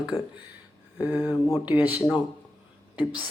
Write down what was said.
മോട്ടിവേഷനോ tips.